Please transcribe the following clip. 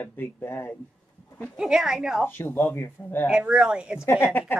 Big bag. Yeah, I know. She'll love you for that. And really, it's bad because.